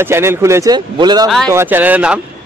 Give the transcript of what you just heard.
Channel খুলেছে, বলে দাও তোমার চ্যানেলের নাম।